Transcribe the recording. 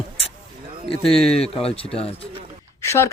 এতে কালো ছিটা আছে। সরকার।